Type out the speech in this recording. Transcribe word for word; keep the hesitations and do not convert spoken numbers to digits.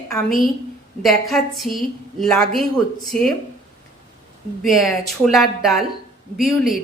আমি দেখাচ্ছি, লাগে হচ্ছে ছোলার ডাল, বিউলির।